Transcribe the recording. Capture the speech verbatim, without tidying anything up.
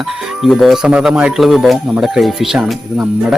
ഈ വിഭവസമൃദ്ധമായിട്ടുള്ള വിഭവം നമ്മുടെ ക്രേഫിഷാണ്. ഇത് നമ്മുടെ.